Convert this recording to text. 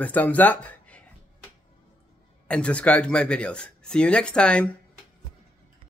A thumbs up and subscribe to my videos. See you next time.